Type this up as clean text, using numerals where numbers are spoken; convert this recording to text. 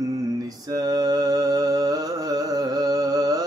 النساء.